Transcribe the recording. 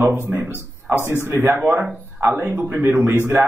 Novos membros. Ao se inscrever agora, além do primeiro mês grátis,